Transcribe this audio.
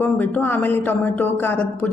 ಬಿಟ್ಟು ಆಮೇಲೆ ಟೊಮೆಟೊ, ಖಾರದ ಪುಡಿ.